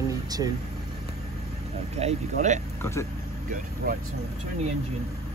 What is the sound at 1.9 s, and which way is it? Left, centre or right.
Speech, right.